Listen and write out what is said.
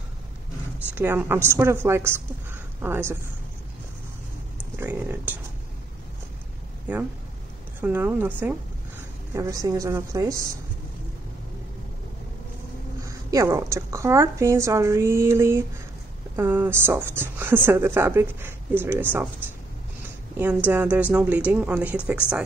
Basically, I'm sort of like as if draining it. Yeah, for now, nothing. Everything is in a place. Yeah, well, Jacquard paints are really soft, so the fabric is really soft, and there's no bleeding on the heat fix side.